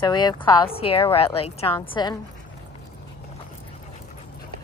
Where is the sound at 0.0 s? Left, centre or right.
Centre.